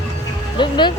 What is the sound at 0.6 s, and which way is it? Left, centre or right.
Speech, centre.